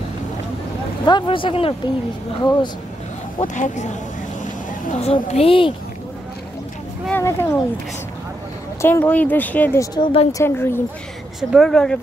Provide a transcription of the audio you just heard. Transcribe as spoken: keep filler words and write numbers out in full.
I thought for a second they're babies, bro. What the heck is that? Those are big. Man, I can't believe this. Can't believe this shit. They're still buying tangerines. There's a bird right up.